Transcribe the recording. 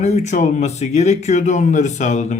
3 olması gerekiyordu. Onları sağladım.